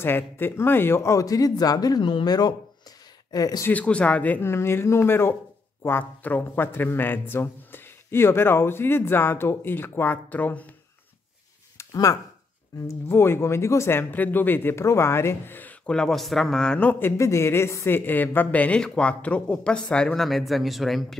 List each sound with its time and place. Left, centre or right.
0.0 s speech: left
3.7 s speech: centre
4.4 s a man's voice: left
11.8 s speech: left
12.8 s speech: left
15.9 s speech: centre
17.0 s speech: left
17.9 s speech: left
20.2 s speech: centre